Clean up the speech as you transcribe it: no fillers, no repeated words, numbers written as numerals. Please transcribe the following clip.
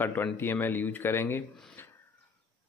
20 ml use करेंगे।